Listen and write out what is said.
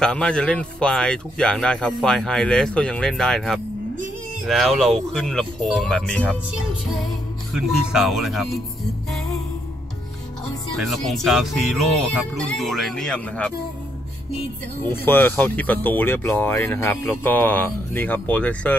สามารถจะเล่นไฟล์ทุกอย่างได้ครับ ไฟล์ Hi-Res ก็ยังเล่นได้นะครับ แล้วเราขึ้นลำโพงแบบนี้ครับ ขึ้นที่เสาเลยครับ เป็นลำโพง Ground Zero ครับ รุ่นยูเรเนียมนะครับ วูฟเฟอร์เข้าที่ประตูเรียบร้อยนะครับ แล้วก็นี่ครับ processor.